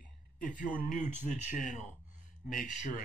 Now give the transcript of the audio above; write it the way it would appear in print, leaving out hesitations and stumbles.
If you're new to the channel, make sure